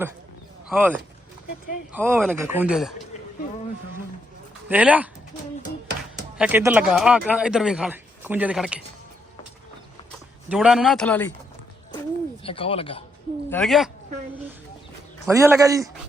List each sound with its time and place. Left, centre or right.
0.7 s speech: centre
4.7 s speech: centre
6.3 s speech: centre
10.5 s speech: centre
11.9 s bird: centre
13.5 s speech: centre
15.3 s a man's voice: centre